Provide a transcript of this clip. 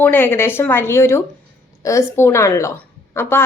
ഏകദേശം വലിയൊരു സ്പൂണാണല്ലോ. അപ്പോൾ